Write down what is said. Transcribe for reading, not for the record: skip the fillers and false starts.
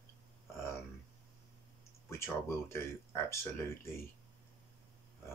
which I will do absolutely.